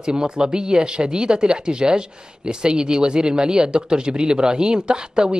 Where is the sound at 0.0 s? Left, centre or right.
Right.